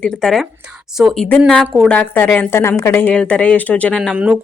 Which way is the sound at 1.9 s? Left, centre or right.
Left.